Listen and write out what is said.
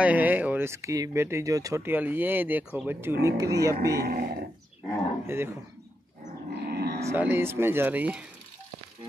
है और इसकी बेटी जो छोटी वाली, ये देखो बच्चू निकली अभी, ये देखो साली इसमें जा रही है।